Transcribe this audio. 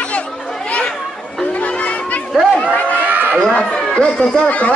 Ayo, kowe jajal.